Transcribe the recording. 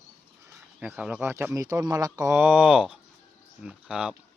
นะครับ แล้วก็จะมีต้นมะละกอ นะครับ